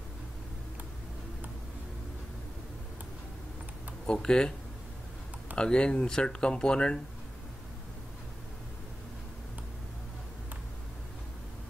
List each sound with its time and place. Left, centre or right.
4.0 s speech: centre
5.6 s speech: centre